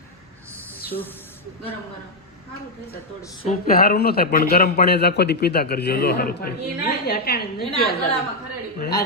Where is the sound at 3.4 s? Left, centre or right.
Left.